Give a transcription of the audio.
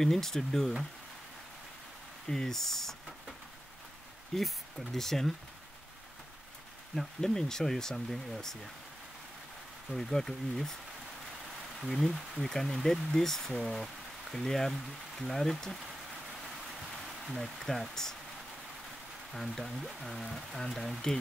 We need to do is if condition. Now let me show you something else here. So we go to if, we can indent this for clarity like that, and engage.